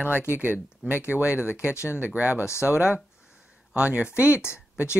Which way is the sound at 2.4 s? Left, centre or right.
Left.